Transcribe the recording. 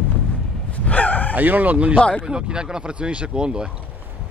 Ah, io non gli stacco gli occhi neanche una frazione di secondo, eh.